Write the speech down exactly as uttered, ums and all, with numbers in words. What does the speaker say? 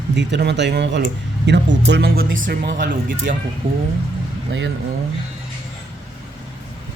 Dito naman tayo, mga kalugit. Pinaputol man gud ni sir, mga kalugit, iyang kuko. Ayan oh.